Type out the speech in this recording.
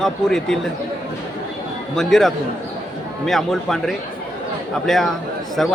येथील मंदिरातून मी अमोल पांढरे आपल्या सर्व.